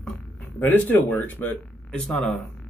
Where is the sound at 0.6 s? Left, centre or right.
Left.